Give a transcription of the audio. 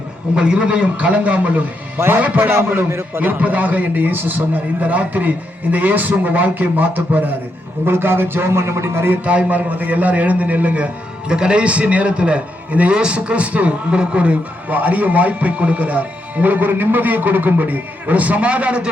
உங்கள் இருதயம் கலங்காமலும் பயப்படாமலும் இருப்பதாக என்று இயேசு சொன்னார். இந்த ராத்திரி இந்த இயேசு உங்க வாழ்க்கையை மாத்த போறாரு. உங்களுக்காக ஜெபம் பண்ணும்படி நிறைய தாய்மார்கள் வந்து எல்லாரும் எழுந்து நில்லுங்க. இந்த கடைசி நேரத்துல இந்த இயேசு கிறிஸ்து உங்களுக்கு ஒரு அரிய வாய்ப்பை கொடுக்கிறார். உங்களுக்கு ஒரு நிம்மதியை கொடுக்கும்படி, ஒரு சமாதானத்தை.